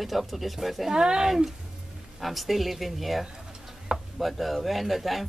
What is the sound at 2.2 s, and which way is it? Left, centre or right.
Speech, centre.